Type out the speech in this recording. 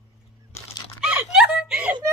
No!